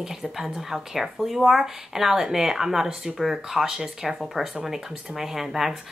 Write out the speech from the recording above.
It depends on how careful you are, and I'll admit I'm not a super cautious, careful person when it comes to my handbags.